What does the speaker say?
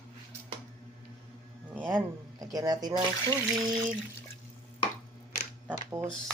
Ayan. Lagyan natin ng tubig. Tapos,